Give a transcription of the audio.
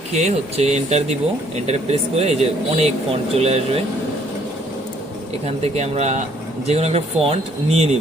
লিখে হচ্ছে এন্টার দিব। এন্টার প্রেস করে এই যে অনেক ফন্ট চলে আসবে। এখান থেকে আমরা যে কোনো একটা ফন্ট নিয়ে নিব।